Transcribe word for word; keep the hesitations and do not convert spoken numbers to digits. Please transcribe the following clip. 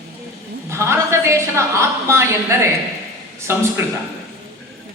ಭಾರತ ದೇಶದ ಆತ್ಮ ಎಂದರೆ ಸಂಸ್ಕೃತ.